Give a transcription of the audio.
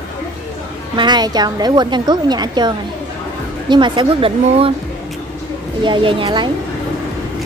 Mà hai vợ chồng để quên căn cước ở nhà hết trơn rồi. Nhưng mà sẽ quyết định mua. Bây giờ về nhà lấy.